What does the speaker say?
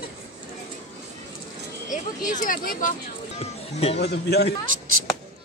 Ebo kisi ba debo.